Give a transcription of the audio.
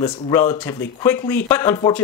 Relatively quickly, but unfortunately